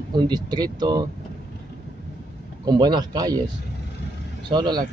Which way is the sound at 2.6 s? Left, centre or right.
Centre.